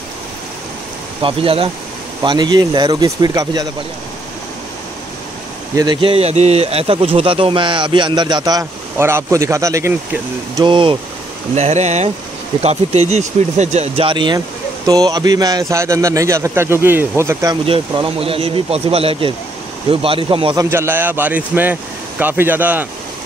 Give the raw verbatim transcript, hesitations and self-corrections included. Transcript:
काफ़ी ज़्यादा पानी की लहरों की स्पीड काफ़ी ज़्यादा बढ़। ये देखिए, यदि ऐसा कुछ होता तो मैं अभी अंदर जाता और आपको दिखाता, लेकिन जो लहरें हैं ये काफ़ी तेज़ी स्पीड से जा रही हैं, तो अभी मैं शायद अंदर नहीं जा सकता क्योंकि हो सकता है मुझे प्रॉब्लम हो जाए। ये भी पॉसिबल है कि क्योंकि बारिश का मौसम चल रहा है, बारिश में काफ़ी ज़्यादा।